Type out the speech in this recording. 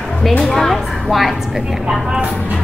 Many colors? White, okay.